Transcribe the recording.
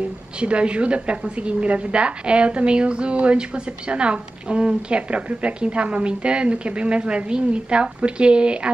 tido ajuda pra conseguir engravidar, eu também uso anticoncepcional, um que é próprio pra quem tá amamentando, que é bem mais levinho e tal, porque a